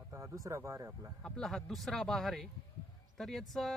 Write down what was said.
आता हा दुसरा बहार आहे आपला. आपला हा दुसरा बहार आहे. तर याचा